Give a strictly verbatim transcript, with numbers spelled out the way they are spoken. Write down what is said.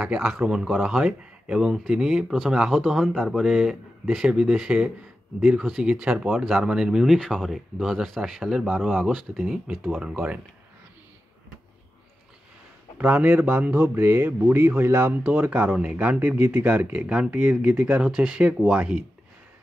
তাকে আক্রমণ করা হয় এবং তিনি প্রথমে আহত হন, তারপরে দেশে বিদেশে দীর্ঘ চিকিৎসার পর জার্মানির মিউনিখ শহরে দু হাজার চার সালের বারো আগস্ট তিনি মৃত্যুবরণ করেন। প্রাণের বান্ধব রে বুড়ি হইলাম তোর কারণে গানটির গীতিকার কে? গানটির গীতিকার হচ্ছে শেখ ওয়াহিদ।